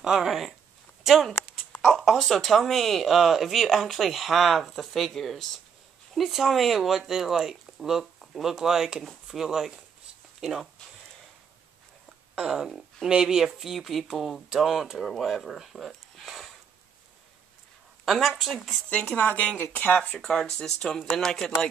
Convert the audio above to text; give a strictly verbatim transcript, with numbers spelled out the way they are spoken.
Alright. Don't... Also, tell me, uh, if you actually have the figures. Can you tell me what they, like, look, look like and feel like, you know? Um, maybe a few people don't or whatever, but... I'm actually thinking about getting a capture card system, then I could, like,